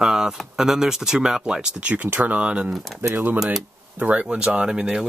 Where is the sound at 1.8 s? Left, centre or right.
Right.